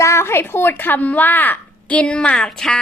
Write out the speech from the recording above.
จ้าให้พูดคำว่า กินหมากช้